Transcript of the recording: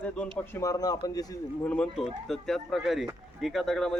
दोन पक्षी मारणं आपण जशी म्हणतो, तर त्याच प्रकारे एका दगडामध्ये.